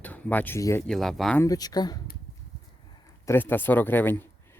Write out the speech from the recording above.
Бачу, є і лавандочка. 340 гривень.